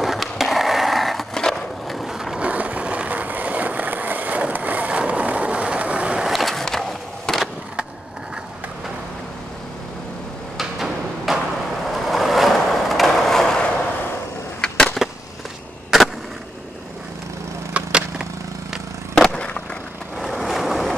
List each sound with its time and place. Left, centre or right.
0.0 s skateboard: centre
2.3 s skateboard: right
6.2 s skateboard: centre
10.6 s a sound: centre
11.8 s skateboard: centre
15.0 s skateboard: centre
17.7 s wood: centre
19.1 s skateboard: centre
20.2 s vehicle: centre